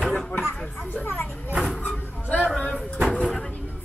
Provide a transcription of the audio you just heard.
Sheriff!